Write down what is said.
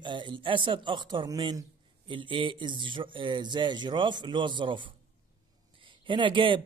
الأسد أخطر من الايه؟ The giraffe اللي هو الزرافه. هنا جاب.